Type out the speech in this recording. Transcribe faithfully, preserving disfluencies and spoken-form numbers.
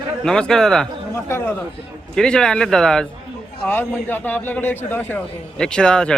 नमस्कार दादा. नमस्कार दादा. किती शेळ्या आणलेत दादा आज? आज म्हणजे आता आपल्याकडे एकशे दहा शेळ्या होत्या. एकशे दहा शेळ्या.